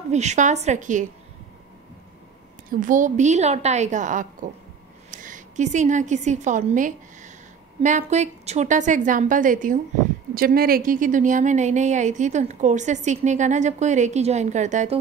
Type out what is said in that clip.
विश्वास रखिए, वो भी लौटाएगा आपको किसी ना किसी फॉर्म में। मैं आपको एक छोटा सा एग्जांपल देती हूँ। जब मैं रेकी की दुनिया में नई नई आई थी तो कोर्सेज सीखने का ना, जब कोई रेकी ज्वाइन करता है तो।